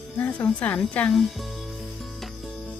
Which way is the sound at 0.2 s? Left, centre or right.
Left.